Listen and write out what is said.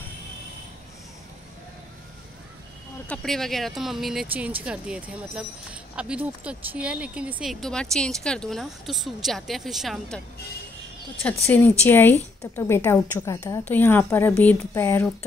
और कपड़े वगैरह तो मम्मी ने चेंज कर दिए थे, मतलब अभी धूप तो अच्छी है लेकिन जैसे एक दो बार चेंज कर दो ना तो सूख जाते हैं फिर शाम तक। तो छत से नीचे आई तब तक बेटा उठ चुका था। तो यहाँ पर अभी दोपहर